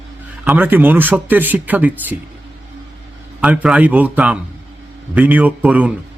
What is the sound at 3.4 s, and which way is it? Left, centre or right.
A man's voice, centre.